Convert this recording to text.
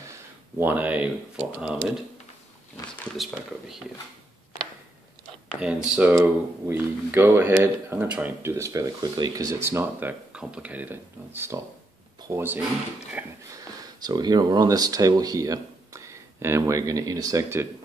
1A for armored. Let's put this back over here. And so we go ahead. I'm going to try and do this fairly quickly because it's not that complicated. I'll stop pausing. So here we're on this table here, and we're going to intersect it.